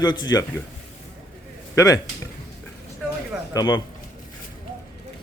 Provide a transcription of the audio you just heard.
400 yapıyor. Değil mi? İşte o civarda. Tamam.